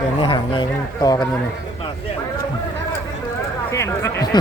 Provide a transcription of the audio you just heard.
ในห้างใหญ่มันต่อกันอยู่นี่